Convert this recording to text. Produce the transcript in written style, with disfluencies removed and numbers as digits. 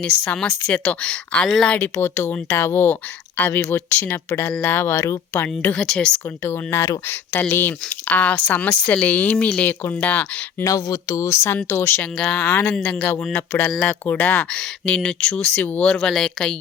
సమస్యతో అల్లాడిపోతూ ఉంటావో అవి వచ్చినప్పుడల్లా వారు పండుగ చేసుకుంటూ ఉన్నారు. తల్లి, ఆ సమస్యలు ఏమీ లేకుండా నవ్వుతూ సంతోషంగా ఆనందంగా ఉన్నప్పుడల్లా కూడా నిన్ను చూసి ఓర్వలేక.